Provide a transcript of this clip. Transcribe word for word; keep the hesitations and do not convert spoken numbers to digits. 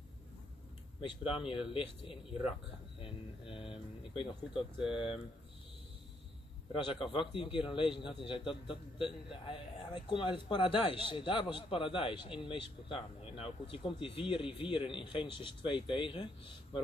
Mesopotamië ligt in Irak. En um, ik weet nog goed dat um, Razak Avakti een keer een lezing had en zei dat, dat, dat, wij komen uit het paradijs. Daar was het paradijs, in Mesopotamië. Nou goed, je komt die vier rivieren in Genesis twee tegen.